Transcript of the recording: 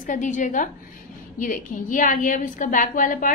कर दीजिएगा। ये देखें, ये आ गया अब इसका बैक वाला पार्ट।